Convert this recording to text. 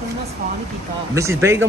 Mrs. Begum.